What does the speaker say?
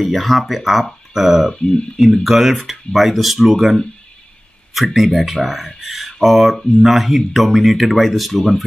यहाँ पे आप engulfed by the slogan fit नहीं बैठ रहा है और ना ही dominated by the slogan.